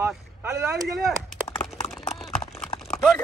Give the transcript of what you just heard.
ताली के लिए।